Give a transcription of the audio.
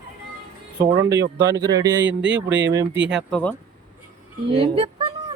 చూడండి, యుద్ధానికి రెడీ అయింది. ఇప్పుడు ఏమేమి తీసేస్తుందో. ఏం తెస్తాను?